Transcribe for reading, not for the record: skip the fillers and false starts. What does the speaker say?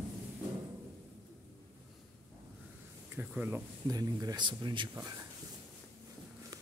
Che è quello dell'ingresso principale.